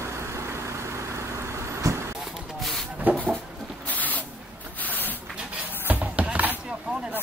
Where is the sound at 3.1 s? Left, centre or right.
Right.